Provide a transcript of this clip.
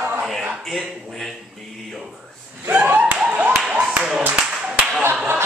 And it went mediocre. So,